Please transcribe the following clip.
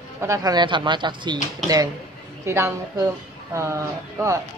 ก็ได้คะแนนถัดมาจากสีแดง สีดำคือก็